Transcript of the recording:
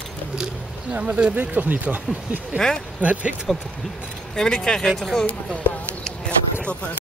Ja, maar dat heb ik toch niet dan? Hè? Dat heb ik dan toch niet? Nee, maar die krijg jij toch ook? Ja, maar papa.